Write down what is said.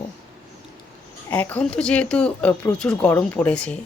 এখন তো যেহেতু প্রচুর গরম পড়েছে।